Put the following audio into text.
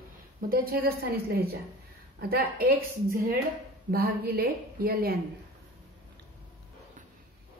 मग त्या छेदस्थानीच लिहायच्या. आता XZ भागिले LN.